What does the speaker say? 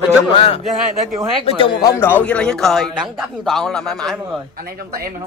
Nói chung là để kêu hát. Nói chung là phong độ vậy là nhất thời, đẳng cấp như Toàn là mãi mãi mọi người. Anh em trong tay em.